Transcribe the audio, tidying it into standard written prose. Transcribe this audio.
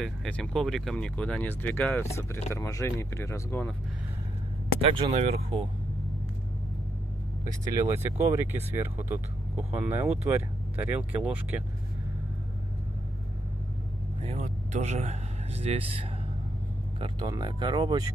Этим ковриком никуда не сдвигаются при торможении, при разгонах. Также наверху постелил эти коврики, сверху тут кухонная утварь, тарелки, ложки. И вот тоже здесь картонная коробочка.